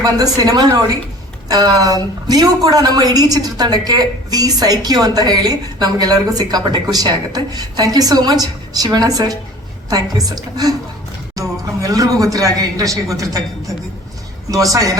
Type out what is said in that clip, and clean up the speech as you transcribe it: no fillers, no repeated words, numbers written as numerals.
ಬಂದು ಸಿನಿಮಾ ನೋಡಿ. ನೀವು ಕೂಡ ನಮ್ಮ ಇಡೀ ಚಿತ್ರತಂಡಕ್ಕೆ ವಿ ಸೈಕ್ಯೂ ಅಂತ ಹೇಳಿ ನಮ್ಗೆಲ್ಲರಿಗೂ ಸಿಕ್ಕಾಪಟ್ಟೆ ಖುಷಿ ಆಗುತ್ತೆ. Thank you so much, Shivanna sir. Thank you, sir. ಒಂದು ನಮ್ಗೆಲ್ರಿಗೂ ಗೊತ್ತಿರೋ ಹಾಗೆ, ಇಂಡಸ್ಟ್ರಿಗೆ ಗೊತ್ತಿರ್ತಕ್ಕಂಥದ್ದು ಒಂದು ಹೊಸ.